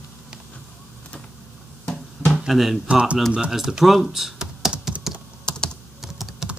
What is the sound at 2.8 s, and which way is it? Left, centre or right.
Speech, centre.